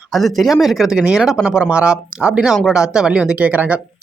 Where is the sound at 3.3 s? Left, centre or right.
Right.